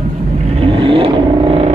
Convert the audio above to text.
(no speech)